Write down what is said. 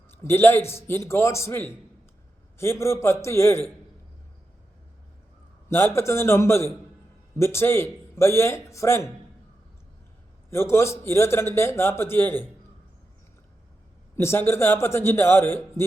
Delights in God's will, Hebrew 10:7. 41-ന്റെ 9, betrayed by a friend, Lukose 22-ന്റെ 47. ഇനി സങ്കീർത്തനം 45-ന്റെ 6, the.